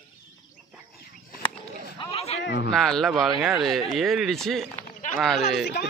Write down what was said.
நல்ல பாலுங்க, அது ஏறிடுச்சு. ஆனால் அது.